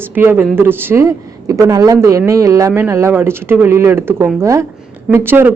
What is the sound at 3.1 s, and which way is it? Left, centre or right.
Speech, right.